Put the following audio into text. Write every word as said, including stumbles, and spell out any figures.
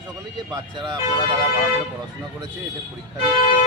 সকালে যে বাচ্চারা আপনারা তারা ভালো করে পড়াশোনা করেছে, এসে পরীক্ষা দিচ্ছে।